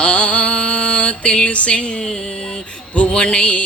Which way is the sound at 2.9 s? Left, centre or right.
Left.